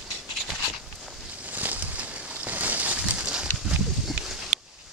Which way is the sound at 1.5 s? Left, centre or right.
Right.